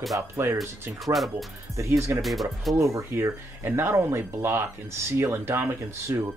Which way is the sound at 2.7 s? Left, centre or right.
Right.